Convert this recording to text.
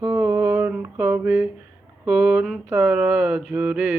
কবে কোন তারা ঝরে।